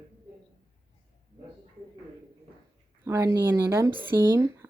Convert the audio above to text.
আর নিয়ে নিলাম সিম।